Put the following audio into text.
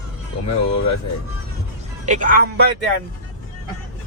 कोमे हो कसं आहे. एक आंबा आहे त्यान.